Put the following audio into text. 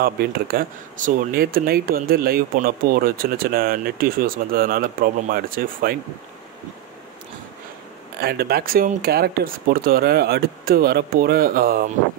அப்படின்ட்டு இருக்கேன். ஸோ நேற்று நைட் வந்து லைவ் போனப்போ ஒரு சின்ன சின்ன நெட் இஷ்யூஸ் வந்ததுனால ப்ராப்ளம் ஆகிடுச்சு. Fine. And maximum characters பொறுத்தவரை அடுத்து வரப்போகிற